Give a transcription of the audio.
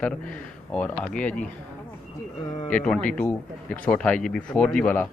और आगे है जी A22 128 GB 4G वाला।